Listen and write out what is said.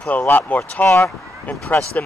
Put a lot more tar and press them.